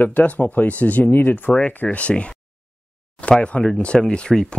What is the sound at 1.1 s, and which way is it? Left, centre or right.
Speech, left.